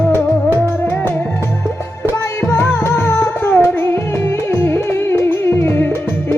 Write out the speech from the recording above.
রে পাইব তরি।